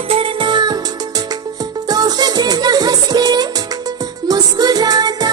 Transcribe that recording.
डरना, तोहफे देना हंस के मुस्कुराना।